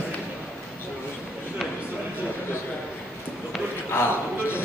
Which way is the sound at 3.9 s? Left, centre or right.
Left.